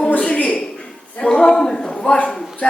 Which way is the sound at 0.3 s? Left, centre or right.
Left.